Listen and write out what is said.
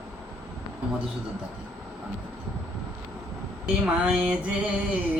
মধুসূদন তাঁতি। মায়ে যে।